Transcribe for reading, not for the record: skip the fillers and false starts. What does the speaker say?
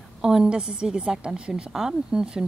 Und das ist, wie gesagt, an 5 Abenden, 5